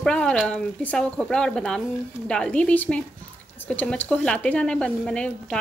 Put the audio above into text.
खोपड़ा और पिसा हुआ खोपड़ा और बादाम डाल दिए बीच में। इसको चम्मच को हिलाते जाना है। बंद मैंने।